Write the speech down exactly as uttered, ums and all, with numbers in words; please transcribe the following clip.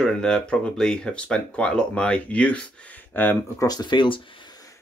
And uh, probably have spent quite a lot of my youth um, across the fields.